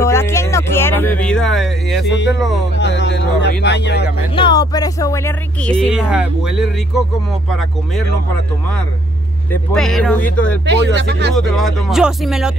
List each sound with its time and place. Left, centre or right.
0.0 s music: centre
2.0 s speech: left
4.4 s speech: centre
9.5 s speech: centre
10.6 s speech: right
11.3 s speech: centre